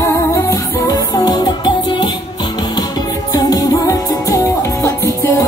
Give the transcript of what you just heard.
사소한 것까지. Tell me what to do, what to do.